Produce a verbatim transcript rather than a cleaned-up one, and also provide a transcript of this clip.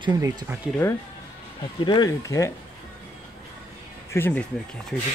조이면 되겠죠. 바퀴를 바퀴를 이렇게 조이시면 되겠습니다. 이렇게 조이시고.